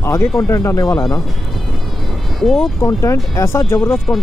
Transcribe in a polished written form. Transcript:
आगे कंटेंट आने वाला है ना, वो कंटेंट ऐसा ज़बरदस्त।